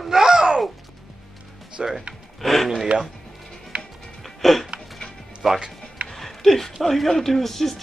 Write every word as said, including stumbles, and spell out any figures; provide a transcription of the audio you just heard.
No! Sorry. I didn't mean to yell. Fuck. David, all you gotta do is just